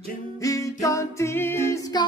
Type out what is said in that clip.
I tanti.